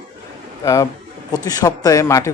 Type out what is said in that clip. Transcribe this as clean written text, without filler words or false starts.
প্রতি সপ্তাহে মাটি।